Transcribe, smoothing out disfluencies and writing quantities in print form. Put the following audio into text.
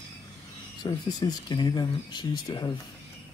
So if this is Skinny, then she used to have